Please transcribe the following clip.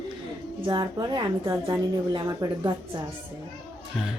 যাওয়ার পরে আমি তো আর জানি না বলে আমার পেটে বাচ্চা আছে। হ্যাঁ।